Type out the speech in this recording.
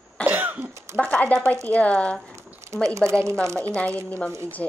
Baka adda pay ti maibaga ni ma'am, mainayon ni ma'am idiay.